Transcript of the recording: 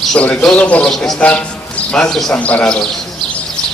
Sobre todo por los que están más desamparados.